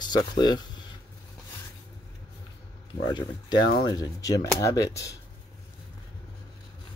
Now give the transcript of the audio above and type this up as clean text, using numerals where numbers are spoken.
Sutcliffe. Roger McDowell. There's a Jim Abbott.